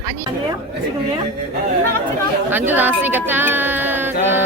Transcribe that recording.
아니에요? 지금이에요? 안주 나왔으니까 짠.